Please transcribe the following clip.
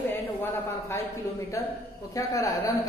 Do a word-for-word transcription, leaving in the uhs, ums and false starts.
And one upon five kilometre वो क्या कर रहा है, रन।